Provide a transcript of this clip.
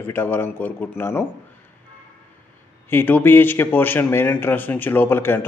Benefit అవ్వాలని కోరుకుంటున్నాను. ఈ 2 BHK portion main entrance నుంచి లోపలికి ఎంటర్.